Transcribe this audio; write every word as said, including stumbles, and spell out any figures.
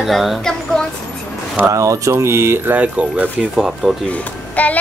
點解？金光閃閃。但係我中意 LEGO 嘅蝙蝠俠多啲喎。但係。